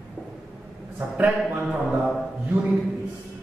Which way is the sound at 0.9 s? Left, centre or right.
Right.